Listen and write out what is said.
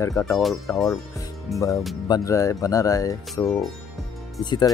का टावर बन रहा है, बना रहा है। सो इसी तरह।